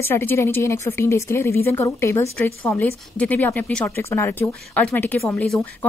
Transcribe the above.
Strategy रहनी चाहिए next 15 days के लिए। रिवीजन करो tables, tricks, formulas, जितने भी आपने अपनी शॉर्ट ट्रिक्स बना रखी हो, अर्थमेटिक के फॉर्मुलेज हो,